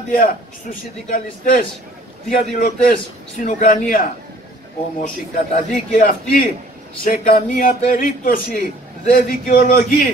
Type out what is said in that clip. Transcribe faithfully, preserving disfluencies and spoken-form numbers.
Στους συνδικαλιστές διαδηλωτές στην Ουκρανία. Όμως η καταδίκη αυτή σε καμία περίπτωση δεν δικαιολογεί.